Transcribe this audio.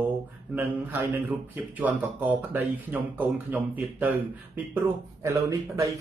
នឹងហើយនឹងរូបភាពជន់កកប្តីខ្ញុំកូនខ្ញុំទៀតទៅពីព្រោះឥឡូវនេះប្តី។